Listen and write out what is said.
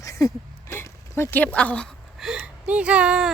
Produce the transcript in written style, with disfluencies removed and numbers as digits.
มาเก็บเอา นี่ค่ะ